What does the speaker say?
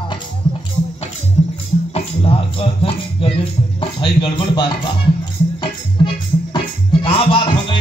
दुल्हा कहत है कि गजब भाई गड़बड़ बात बा, कहाँ बात हो गई?